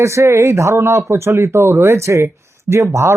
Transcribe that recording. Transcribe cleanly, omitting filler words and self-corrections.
দেশে এই ধারণা প্রচলিত রয়েছে যে।